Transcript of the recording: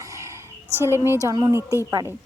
ছেলে মেয়ে জন্ম নিতেই পারে।